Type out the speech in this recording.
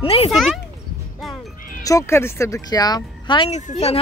Neyse çok karıştırdık ya. Hangisi sen?